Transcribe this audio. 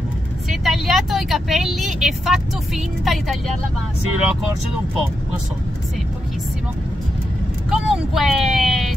Si è tagliato i capelli e fatto finta di tagliare la barba. Sì, l'ho accorciato un po', qua sotto. Sì, pochissimo. Comunque,